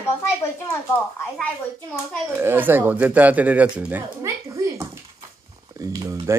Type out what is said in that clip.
最後一問いこう。はい、最後一問、最後一問。最後絶対当てれるやつね。梅って冬じゃん。いや、大